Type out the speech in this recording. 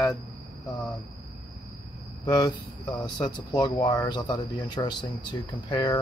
Had both sets of plug wires. I thought it'd be interesting to compare.